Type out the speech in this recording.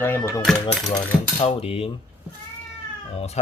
세상의 모든 고양이가 좋아하는 타우림.